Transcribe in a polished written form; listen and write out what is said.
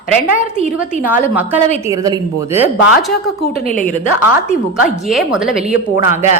2024 மக்களவை தேர்தலின் போது பாஜக கூட்டணியில இருந்து அதிமுக ஏன் முதல்ல வெளியே போனாங்க